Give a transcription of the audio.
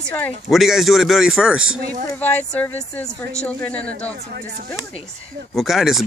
Sorry. What do you guys do at AbilityFirst? We provide services for children and adults with disabilities. What kind of disabilities?